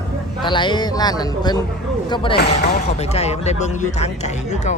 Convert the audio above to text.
ตะไลร้านนั้นเพิ่นก็บ่ได้ให้เขาเข้าไปใกล้มันได้เบิ่งอยู่ทางไกลคือเก่า